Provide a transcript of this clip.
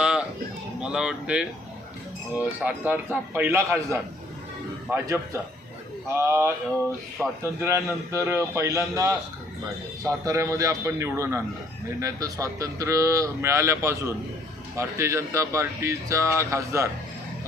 मला वाटते सातारचा पहिला खासदार भाजपचा हा स्वातंत्र्यानंतर पहिल्यांदा साताऱ्यामध्ये आपण निवडून आणला. म्हणजे नाहीतर स्वातंत्र्य मिळाल्यापासून भारतीय जनता पार्टीचा खासदार.